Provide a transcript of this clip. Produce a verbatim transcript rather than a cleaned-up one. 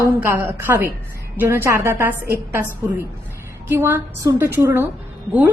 खावे जेवणाच्या अर्धा तास एक तास पूर्वी, किंवा सुंठचूर्ण, गूळ.